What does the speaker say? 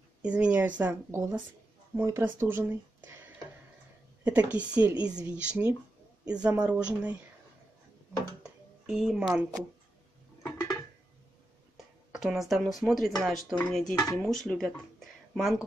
Извиняюсь за голос мой простуженный. Это кисель из вишни, из замороженной. Вот. И манку. Кто нас давно смотрит, знает, что у меня дети и муж любят манку.